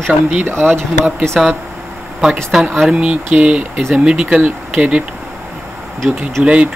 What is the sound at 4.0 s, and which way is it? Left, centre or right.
Speech, centre.